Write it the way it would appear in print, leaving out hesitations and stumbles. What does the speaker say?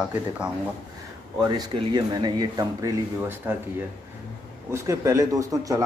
के दिखाऊंगा। और इसके लिए मैंने ये टेम्परेरी व्यवस्था की है। उसके पहले दोस्तों चला।